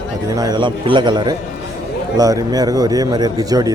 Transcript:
பார்த்தீங்கன்னா இதெல்லாம் பிள்ளை கலரு, நல்லா அருமையாக இருக்குது. ஒரே மாதிரி இருக்குது ஜோடி.